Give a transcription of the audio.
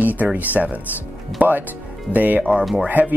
E37s, but they are more heavier.